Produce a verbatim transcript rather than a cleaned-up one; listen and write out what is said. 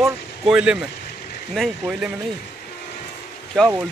और कोयले में नहीं, कोयले में नहीं, क्या बोल।